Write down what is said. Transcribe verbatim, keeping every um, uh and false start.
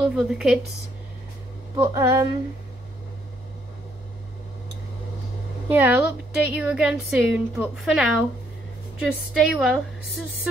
Of other kids. But um, yeah, I'll update you again soon. But for now, just stay well.